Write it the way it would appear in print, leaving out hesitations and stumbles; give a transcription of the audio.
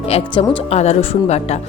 1 চামচ আদা রসুন বাটা।